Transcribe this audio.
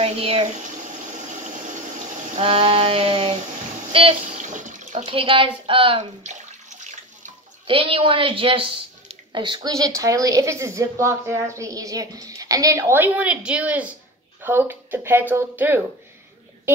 Right here. Like this. Okay, guys, then you want to just like squeeze it tightly. If it's a Ziploc, then that's be easier. And then all you want to do is poke the pencil through.